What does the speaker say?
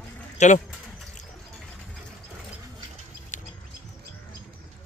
चलो।